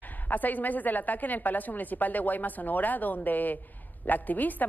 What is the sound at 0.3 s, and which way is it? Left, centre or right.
Speech, left.